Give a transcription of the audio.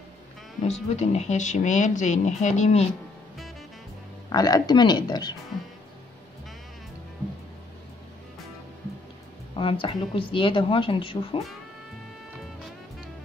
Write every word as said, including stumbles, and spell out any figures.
نظبط الناحية الشمال زي الناحية اليمين على قد ما نقدر. وهمسح لكم الزيادة اهو عشان تشوفوا.